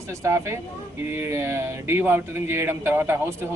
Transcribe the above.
స్టాఫే ఇది డీవాటరింగ్ చేయడం, తర్వాత హౌస్ టు.